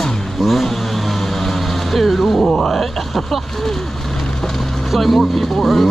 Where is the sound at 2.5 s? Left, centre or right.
Centre.